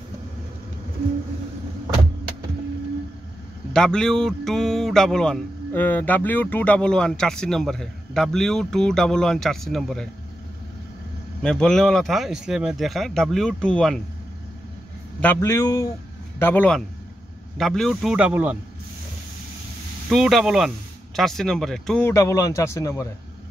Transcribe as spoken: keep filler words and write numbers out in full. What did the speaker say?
W two double one, W two double one chassis number है, W two double one chassis number है। मैं बोलने वाला था इसलिए मैं देखा। W two one, W double one, W two double one, two double one chassis number है, to double one chassis number है।